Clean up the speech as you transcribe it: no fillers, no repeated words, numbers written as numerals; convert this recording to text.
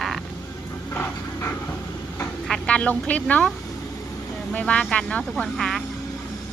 ขาดการลงคลิปเนาะ ไม่ว่ากันเนาะทุกคนค่ะ